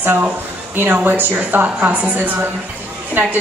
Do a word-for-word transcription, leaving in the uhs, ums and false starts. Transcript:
So, you know, what your thought process is, what you're connected.